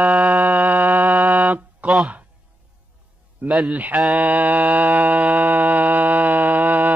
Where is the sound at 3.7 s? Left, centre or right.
Right.